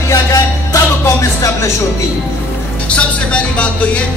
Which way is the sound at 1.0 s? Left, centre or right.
Left.